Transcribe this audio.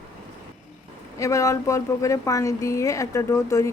এবার অল্প অল্প করে পানি দিয়ে একটা ডো তৈরি।